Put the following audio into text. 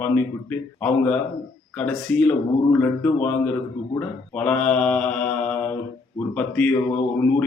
பண்ணிக்கிட்டு அவங்க கடைசியில் ஒரு லட்டு வாங்குறதுக்கு கூட பல ஒரு 10 ஒரு 100.